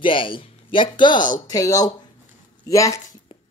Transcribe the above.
Day. Let's go, Tails. Yes.